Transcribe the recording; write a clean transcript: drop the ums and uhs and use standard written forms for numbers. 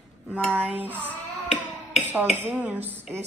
Mas sozinhos,